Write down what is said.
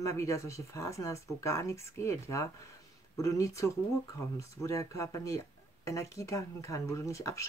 Immer wieder solche Phasen hast, wo gar nichts geht, ja, wo du nie zur Ruhe kommst, wo der Körper nie Energie tanken kann, wo du nicht abschalten.